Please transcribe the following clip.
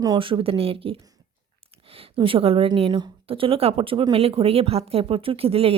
কোনো অসুবিধা নেই আর কি, তুমি সকালবেলা নিয়ে নাও। তো চলো কাপড় চোপড় মেলে ঘরে গিয়ে ভাত খাই, প্রচুর খিদে লেগে।